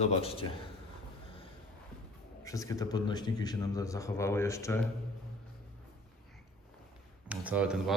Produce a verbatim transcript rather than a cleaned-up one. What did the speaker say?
Zobaczcie. Wszystkie te podnośniki się nam zachowały jeszcze. Cały ten